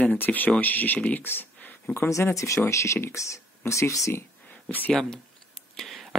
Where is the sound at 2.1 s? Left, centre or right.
Left.